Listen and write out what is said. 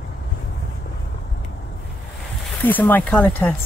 These are my colour tests.